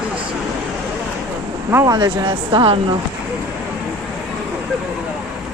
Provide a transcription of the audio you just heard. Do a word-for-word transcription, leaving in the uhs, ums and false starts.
Ma quante ce ne stanno?